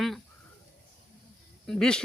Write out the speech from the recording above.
20।